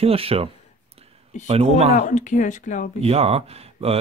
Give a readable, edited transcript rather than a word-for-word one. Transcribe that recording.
Kirsche. Meine Oma, Cola und Kirsch, glaube ich. Ja,